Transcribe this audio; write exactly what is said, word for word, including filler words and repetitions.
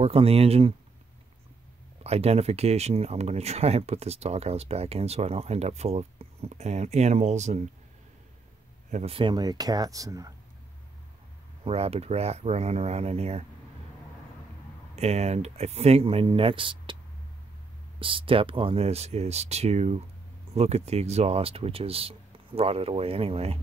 Work on the engine, identification. I'm gonna try and put this doghouse back in so I don't end up full of animals, and I have a family of cats and a rabid rat running around in here. And I think my next step on this is to look at the exhaust, which is rotted away anyway.